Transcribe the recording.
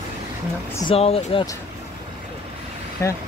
Yeah, this is all that. Yeah.